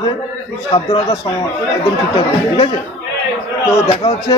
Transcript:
সাবধানতা একদম ঠিকঠাক রয়েছে, ঠিক আছে? তো দেখা হচ্ছে।